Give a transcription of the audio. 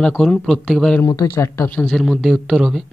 করুন, প্রত্যেকবারের মতো চারটা অপশানসের মধ্যে উত্তর হবে।